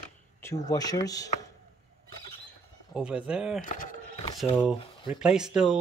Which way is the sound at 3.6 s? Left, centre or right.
Left.